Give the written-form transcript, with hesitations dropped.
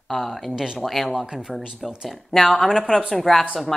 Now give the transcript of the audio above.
and digital analog converters built in. Now, I'm going to put up some graphs of my